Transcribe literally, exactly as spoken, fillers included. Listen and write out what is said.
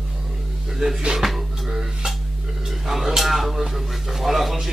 Del fiore. Tamponà. Allora.